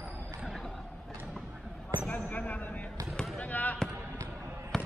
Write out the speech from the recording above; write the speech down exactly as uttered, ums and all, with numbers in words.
跟唔跟啊？裏面？跟啊！